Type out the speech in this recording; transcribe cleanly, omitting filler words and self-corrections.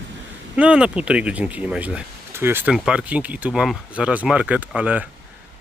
No, na półtorej godzinki nie ma źle. Tu jest ten parking i tu mam zaraz market, ale.